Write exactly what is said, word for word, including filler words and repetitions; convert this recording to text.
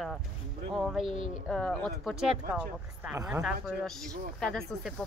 ovaj, od početka ovog stanja, Aha. tako još kada su se.